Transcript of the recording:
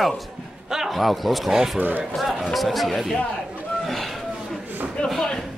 Wow, close call for Sexy Eddie.